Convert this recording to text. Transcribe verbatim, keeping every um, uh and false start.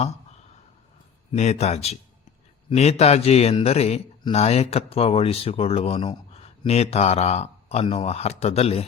ನೇತಾಜಿ. ನೇತಾಜಿ ಎಂದರೆ ನಾಯಕತ್ವ ವಹಿಸಿಕೊಳ್ಳುವನು, ನೇತಾರ ಅನ್ನುವ ಅರ್ಥದಲ್ಲಿ.